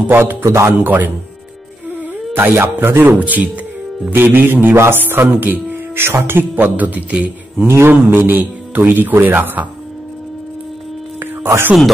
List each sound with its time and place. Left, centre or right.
0.4 s a man's voice: right
0.7 s speech: right
2.3 s a man's voice: right
3.2 s speech: right
4.1 s a man's voice: right
5.1 s speech: right
5.9 s speech: right
7.6 s a man's voice: right
8.1 s speech: right
11.1 s a sound: right